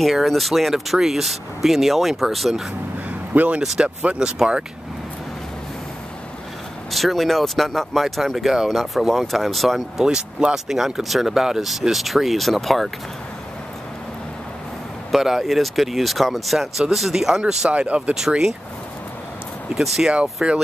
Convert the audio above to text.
Here in this land of trees, being the only person willing to step foot in this park. Certainly no, it's not my time to go, not for a long time. So the last thing I'm concerned about is trees in a park. But it is good to use common sense. So this is the underside of the tree. You can see how fairly